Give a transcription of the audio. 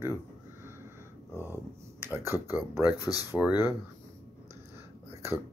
Do. I cook a breakfast for you. I cook.